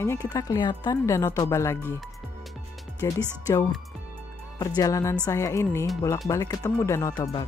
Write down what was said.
Kita kelihatan Danau Toba lagi. Jadi sejauh perjalanan saya ini bolak-balik ketemu Danau Toba.